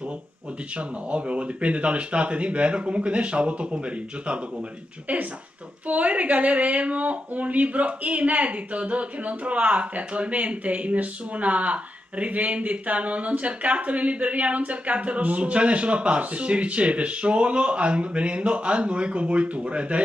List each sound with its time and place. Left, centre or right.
0.7 s speech: right
5.9 s speech: right